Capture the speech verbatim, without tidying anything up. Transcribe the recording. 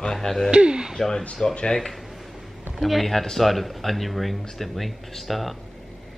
I had a giant Scotch egg, and Yeah. we had a side of onion rings, didn't we, for start?